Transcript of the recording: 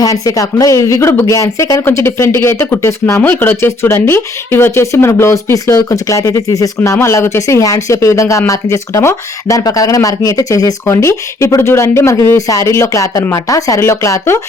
హ్యాండ్సే కాకుండా ఇవి కూడా బుగ్గ హ్యాండ్సే, కానీ కొంచెం డిఫరెంట్ గా అయితే కుట్టేసుకున్నాము. ఇక్కడ వచ్చేసి చూడండి, ఇవి వచ్చేసి మన బ్లౌజ్ పీస్ లో కొంచెం క్లాత్ అయితే తీసేసుకున్నాము. అలాగే వచ్చేసి హ్యాండ్ షేప్ ఏ విధంగా మార్కింగ్ చేసుకుంటామో దాని ప్రకారంగానే మార్కింగ్ అయితే చేసేసుకోండి. ఇప్పుడు చూడండి, మనకి ఇది శారీలో క్లాత్ అనమాట. శారీలో క్లాత్.